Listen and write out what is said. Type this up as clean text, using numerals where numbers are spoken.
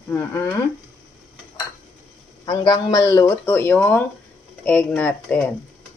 Hanggang maluto yung egg natin.